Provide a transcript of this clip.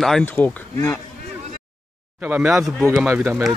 Eindruck. Ja. Aber Merseburger mal wieder melden.